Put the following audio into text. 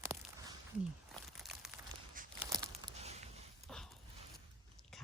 นี่